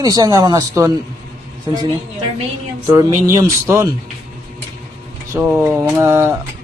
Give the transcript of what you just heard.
Ini siya nga mga stone. Saan sini? Termanium. Terminium stone. So mga